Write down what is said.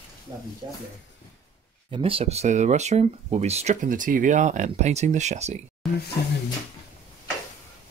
Lovely jubbly. In this episode of The Restroom, we'll be stripping the TVR and painting the chassis.